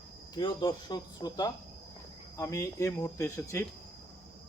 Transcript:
প্রিয় দর্শক শ্রোতা, আমি এই মুহূর্তে এসেছি।